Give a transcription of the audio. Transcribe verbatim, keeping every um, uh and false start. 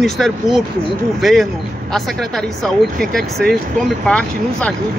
Ministério Público, o governo, a Secretaria de Saúde, quem quer que seja, tome parte, nos ajude.